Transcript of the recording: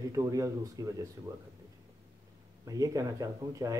Editorials उसकी वजह से हुआ करते थे। मैं ये कहना चाहता हूँ, चाहे।